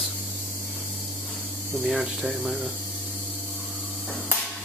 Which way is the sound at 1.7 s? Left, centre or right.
Centre.